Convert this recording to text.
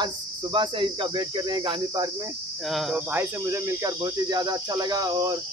आज सुबह से इनका वेट कर रहे हैं गांधी पार्क में। तो भाई से मुझे मिलकर बहुत ही ज़्यादा अच्छा लगा और।